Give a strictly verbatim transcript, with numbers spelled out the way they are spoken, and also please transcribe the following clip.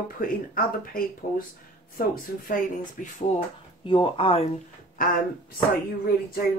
Putting other people's thoughts and feelings before your own. Um, so you really do.